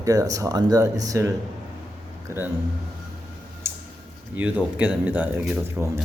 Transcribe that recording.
밖에서 앉아 있을 그런 이유도 없게 됩니다. 여기로 들어오면.